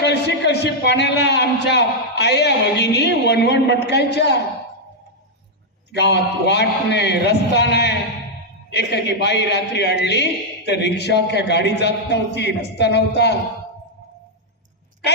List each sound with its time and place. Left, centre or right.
0.0 s a man's voice: left
5.9 s a man's voice: left